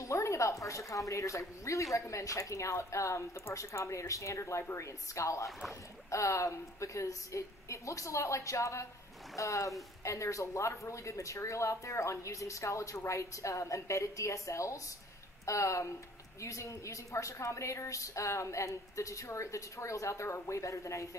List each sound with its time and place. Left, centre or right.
0.0 s a woman's voice: left